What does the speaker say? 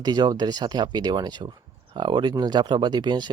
બધી જવાબદારી સાથે આપી દેવાની છે. આ ઓરિજિનલ જાફરાબાદી ભેંસ છે.